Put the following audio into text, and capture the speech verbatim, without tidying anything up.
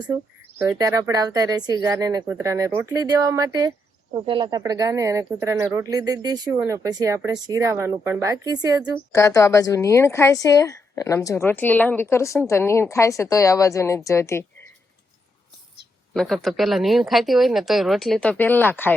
છું. તો અત્યારે આપણે આવતા રહે છીએ ગાને અને કૂતરાને રોટલી દેવા માટે. તો પહેલા તો આપણે ગાને અને કૂતરાને રોટલી દઈ દઈશું અને પછી આપણે શીરાવાનું પણ બાકી છે હજુ. કાં તો આ બાજુ નીણ ખાય છે અને આમ જો રોટલી લાંબી કરશું ને તો નીણ ખાય છે તોય આ બાજુ નથી જોતી, નકર તો પેલા નીણ ખાતી હોય ને તોય રોટલી તો પેલા ખાય.